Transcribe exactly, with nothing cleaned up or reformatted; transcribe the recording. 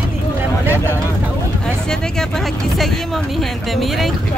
Así es de que pues aquí seguimos, mi gente, miren.